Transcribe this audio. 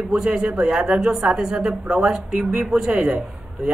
પૂછાય છે, તો યાદ રાખજો. સાથે સાથે પ્રવાસ ટીપ બી પૂછાઈ જાય તો.